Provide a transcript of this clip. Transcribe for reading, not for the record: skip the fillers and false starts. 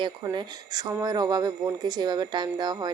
এখন সময়ের অভাবে বোনকে সেভাবে টাইম দেওয়া হয়।